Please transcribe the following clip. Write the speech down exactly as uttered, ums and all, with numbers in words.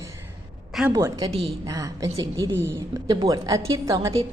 ถ้าบวชก็ดีนะคะเป็นสิ่งที่ดี จะบวชอาทิตย์สองอาทิตย์